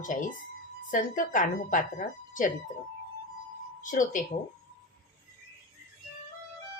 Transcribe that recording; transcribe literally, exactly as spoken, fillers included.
चाळीस संत कान्होपात्रा चरित्र. श्रोते हो.